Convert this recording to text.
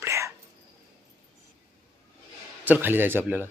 चल खाली जायचं आपल्याला.